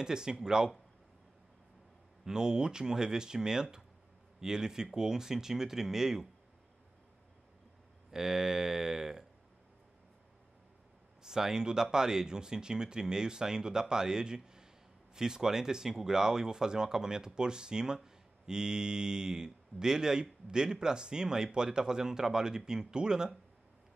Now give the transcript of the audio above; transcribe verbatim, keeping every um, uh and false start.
quarenta e cinco graus no último revestimento e ele ficou um centímetro e meio é, saindo da parede, um centímetro e meio saindo da parede. Fiz quarenta e cinco graus e vou fazer um acabamento por cima e dele aí, dele pra cima aí pode tá fazendo um trabalho de pintura, né?